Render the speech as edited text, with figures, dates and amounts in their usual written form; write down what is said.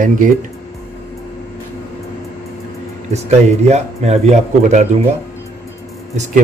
Main gate, इसका area मैं अभी आपको बता दूंगा। इसके।